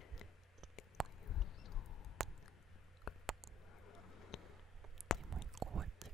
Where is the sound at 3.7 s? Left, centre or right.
Left.